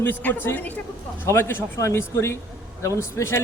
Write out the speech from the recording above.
Miss করছি, সবাইকে সবসময় মিস করি, যেমন স্পেশালি।